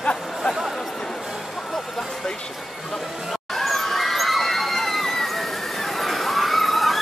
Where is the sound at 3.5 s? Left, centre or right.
Centre.